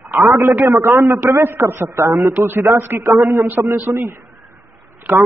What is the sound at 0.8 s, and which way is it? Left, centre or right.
A man's voice, right.